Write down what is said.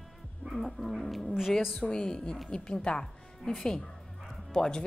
Um gesso e pintar. Enfim, pode.